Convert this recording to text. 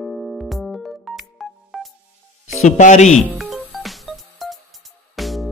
सुपारी.